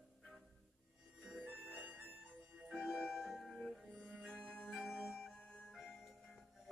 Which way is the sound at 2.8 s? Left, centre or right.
Centre.